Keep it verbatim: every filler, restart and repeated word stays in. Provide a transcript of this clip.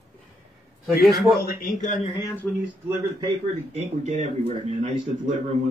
Do you So guess what? remember all the ink on your hands when you used to deliver the paper? The ink would get everywhere, man. I used to deliver them.